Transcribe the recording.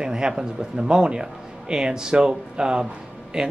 That happens with pneumonia. And so,